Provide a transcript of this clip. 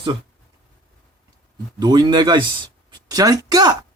노인네가, 씨, 비키라니까!